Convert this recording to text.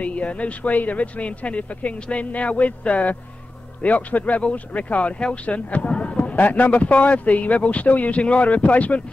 The new Swede originally intended for Kings Lynn, now with the Oxford Rebels, Rickard Helson. At number 5, the Rebels still using rider replacement,